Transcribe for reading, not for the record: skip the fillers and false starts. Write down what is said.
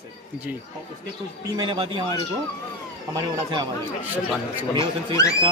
जी। और उसके कुछ 3 महीने बाद ही हमारे को हमारे औलाद से हमारे।